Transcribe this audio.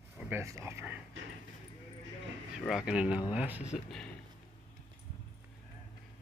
Or best offer. He's rocking an LS, is it?